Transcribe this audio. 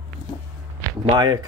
Maya.